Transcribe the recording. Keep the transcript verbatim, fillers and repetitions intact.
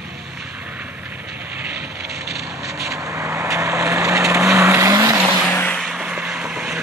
(no speech)